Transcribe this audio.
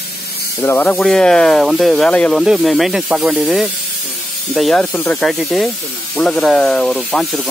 இதில் வரக்கூடிய வந்து வேலைகள் வந்து மெயின்டெனன்ஸ் பார்க்க வேண்டியது, இந்த ஏர் ஃபில்டரை கட்டிட்டு உள்ளே இருக்கிற ஒரு பாஞ்ச் இருக்கும்.